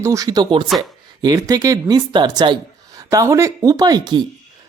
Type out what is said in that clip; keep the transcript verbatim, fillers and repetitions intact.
দূষিত করছে। এর থেকে নিস্তার চাই। তাহলে উপায় কি?